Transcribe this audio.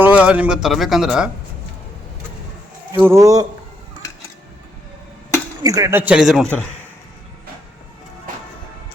ನಿಮ್ಗೆ ತರಬೇಕಂದ್ರೆ ಇವರು ಈ ಕಡೆ ಚಳಿದ್ರು ನೋಡ್ತಾರೆ.